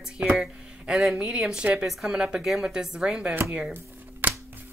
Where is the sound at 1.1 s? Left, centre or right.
Centre.